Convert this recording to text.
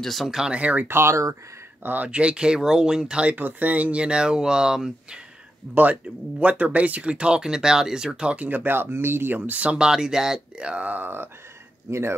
Into some kind of Harry Potter, J.K. Rowling type of thing, you know. But what they're basically talking about is they're talking about mediums, somebody that, you know,